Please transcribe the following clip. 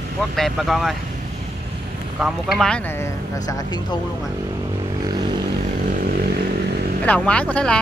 Quá đẹp bà con ơi. Còn một cái máy này là xài Thiên Thu luôn à. Cái đầu máy của Thái Lan.